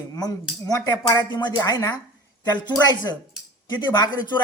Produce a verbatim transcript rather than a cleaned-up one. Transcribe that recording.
मग मोठ्या परातीमध्ये आहे ना, त्याला चुरायचं. किती भाकरी चुरायची.